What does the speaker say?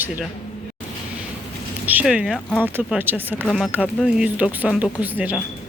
Lira. Şöyle 6 parça saklama kabı 199 lira.